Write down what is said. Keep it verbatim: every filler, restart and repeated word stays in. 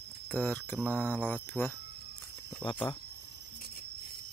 Terkena lalat buah, nggak apa-apa.